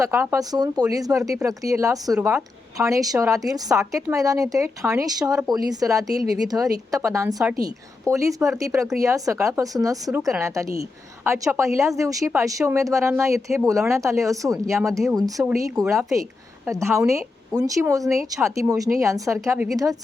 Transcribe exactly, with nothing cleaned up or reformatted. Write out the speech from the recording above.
सकाळपासून पोलीस भरती प्रक्रियेला सुरुवात. ठाणे शहरातील साकेत मैदान येथे ठाणे शहर पोलीस दलातील विविध रिक्त पदांसाठी पोलीस भरती प्रक्रिया सकाळपासूनच सुरू करण्यात आली. आजच्या पहिल्याच दिवशी पाचशे उमेदवारांना येथे बोलावण्यात आले असून यामध्ये उंचउडी, गोळाफेक, धावणे, उंची मोजणे, छाती मोजणे यांसारख्या विविध.